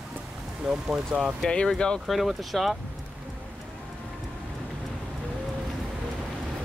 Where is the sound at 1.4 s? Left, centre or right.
Centre.